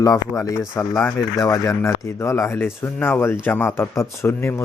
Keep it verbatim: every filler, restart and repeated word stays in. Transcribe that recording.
আলাইহি সাল্লামের দেওয়া জান্নাতি দল আহলে সুন্নাহ ওয়াল জামাত, অর্থাৎ সুন্নি।